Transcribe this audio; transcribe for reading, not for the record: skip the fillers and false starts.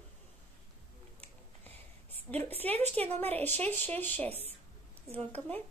Следващия номер е 666. Звънкаме.